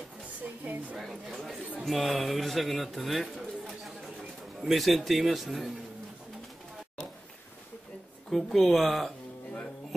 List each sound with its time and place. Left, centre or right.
0.4 s a sound: right
1.0 s a man's voice: centre
8.3 s a man's voice: centre